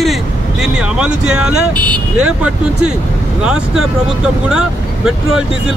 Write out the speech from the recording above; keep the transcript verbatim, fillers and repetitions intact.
దీన్ని అమలు చేయాలి. రేపటి నుంచి రాష్ట్ర ప్రభుత్వం కూడా పెట్రోల్ డీజిల్.